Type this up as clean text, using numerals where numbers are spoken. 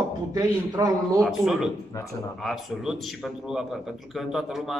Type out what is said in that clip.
Putea intra în lotul Absolut. Național. Absolut și pentru că toată lumea.